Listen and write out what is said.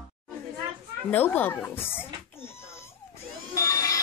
No bubbles.